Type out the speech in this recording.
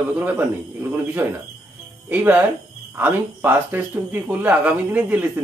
হবে, কোনো ব্যাপার নেই, এগুলো কোনো বিষয় না। এইবার আমি 5টা স্ট্রোক দিয়ে করলে আগামী দিনে যে লেসন।